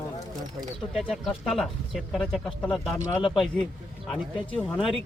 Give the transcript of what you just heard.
तो त्याच्या कष्टाला, शेतकऱ्याच्या कष्टाला दाम मिळालं पाहिजे आणि त्याची होणारी.